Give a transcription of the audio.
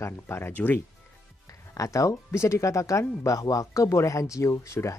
Para juri. Atau bisa dikatakan bahwa kebolehan Jihyo sudah